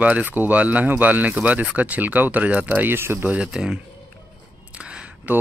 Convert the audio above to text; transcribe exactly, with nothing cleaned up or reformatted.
बाद इसको उबालना है। उबालने के बाद इसका छिलका उतर जाता है, ये शुद्ध हो जाते हैं। तो।